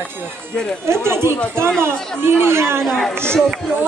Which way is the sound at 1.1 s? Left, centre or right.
Right.